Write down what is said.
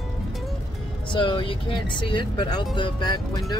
So you can't see it, but out the back window